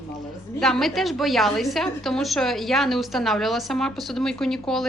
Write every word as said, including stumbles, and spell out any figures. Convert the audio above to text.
Да, ми теж боялися, тому що я не устанавливала сама посудомийку ніколи.